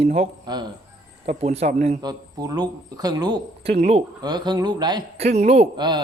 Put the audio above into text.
หินหก เออ ต่อปูนสอบหนึ่ง ต่อปูนลูก ครึ่งลูก ครึ่งลูก เออ ครึ่งลูกได๋ ครึ่งลูก เอ